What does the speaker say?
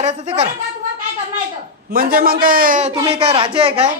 करायचं ते करा. तुम्हाला काय करणार आहे तर? म्हणजे मग काय तुम्ही काय राजे आहे काय?